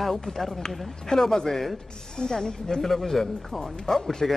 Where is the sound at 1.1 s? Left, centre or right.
Centre.